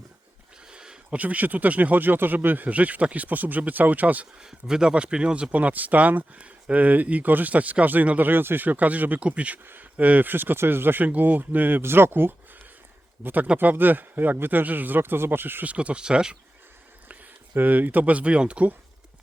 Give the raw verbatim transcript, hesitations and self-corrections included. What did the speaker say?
Oczywiście tu też nie chodzi o to, żeby żyć w taki sposób, żeby cały czas wydawać pieniądze ponad stan i korzystać z każdej nadarzającej się okazji, żeby kupić wszystko, co jest w zasięgu wzroku, bo tak naprawdę jak wytężysz wzrok, to zobaczysz wszystko, co chcesz i to bez wyjątku.